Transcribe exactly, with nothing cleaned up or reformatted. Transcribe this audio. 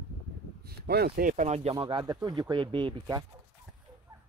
Olyan szépen adja magát, de tudjuk, hogy egy bébike.